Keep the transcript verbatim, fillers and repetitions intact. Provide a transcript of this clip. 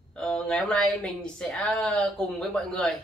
Ờ, ngày hôm nay mình sẽ cùng với mọi người.